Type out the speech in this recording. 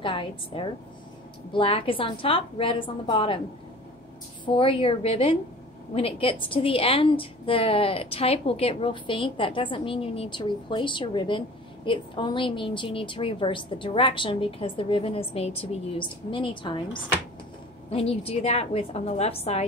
Guides there. Black is on top, red is on the bottom. For your ribbon, when it gets to the end, the type will get real faint. That doesn't mean you need to replace your ribbon. It only means you need to reverse the direction because the ribbon is made to be used many times. And you do that with, on the left side,